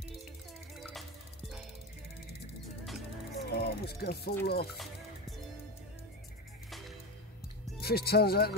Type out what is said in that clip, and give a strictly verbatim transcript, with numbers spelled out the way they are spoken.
Oh, it's going to fall off. Fish turns out.